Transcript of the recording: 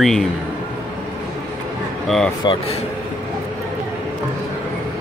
Cream. Oh, fuck.